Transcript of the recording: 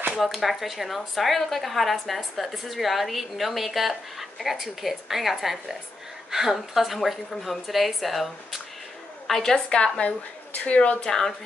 Welcome back to my channel. Sorry I look like a hot ass mess, but this is reality. No makeup. I got two kids. I ain't got time for this. Plus I'm working from home today, so I just got my 2-year-old down for